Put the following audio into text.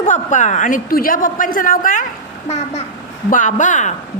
पप्पा. आणि तुझ्या पप्पांचं नाव काय? बाबा. बाबा.